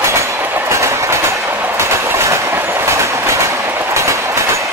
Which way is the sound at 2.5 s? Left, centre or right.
Right.